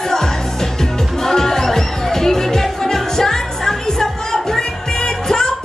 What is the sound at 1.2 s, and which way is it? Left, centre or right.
Music, centre.